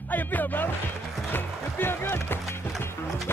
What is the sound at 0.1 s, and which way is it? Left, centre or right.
Speech, left.